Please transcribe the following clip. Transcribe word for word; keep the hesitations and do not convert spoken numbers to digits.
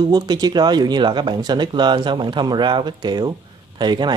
Quất cái chiếc đó, ví dụ như là các bạn Sonic lên xong các bạn thumb around cái kiểu thì cái này.